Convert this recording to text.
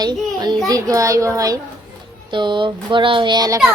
দীর্ঘ আয়ু হয়। তো বড় হয়ে লেখা।